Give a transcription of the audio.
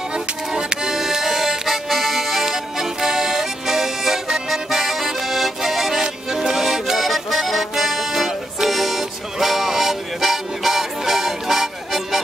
(no speech)